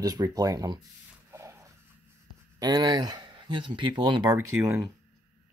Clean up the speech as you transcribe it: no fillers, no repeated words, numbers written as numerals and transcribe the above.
Just replanting them. And I get some people in the barbecue and.